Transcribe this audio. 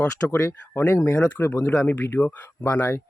কষ্ট করে অনেক মেহনত করে বন্ধুরা আমি ভিডিও বানাই।